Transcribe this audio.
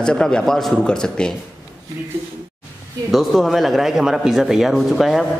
से अपना व्यापार शुरू कर सकते हैं। दोस्तों हमें लग रहा है कि हमारा पिज़्ज़ा तैयार हो चुका है। अब।